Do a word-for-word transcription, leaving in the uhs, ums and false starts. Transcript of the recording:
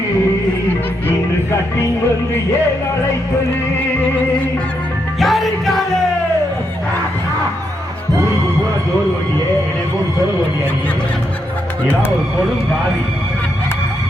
இன்று கட்டிங் வந்து ஏன் அழைத்தது? யாருக்காக? ஊருக்கு பூரா சோறு வண்டியே, என்னை போட்டு சோறு வண்டியா நீ? இதெல்லாம் ஒரு கொடும் பாவி.